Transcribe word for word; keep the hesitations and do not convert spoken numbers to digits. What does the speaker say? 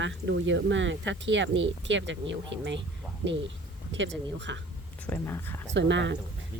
ดูเยอะมาก ถ้าเทียบนี่เทียบจากนิ้วเห็นไหมนี่ เทียบจากนิ้วค่ะ สวยมากค่ะ สวยมาก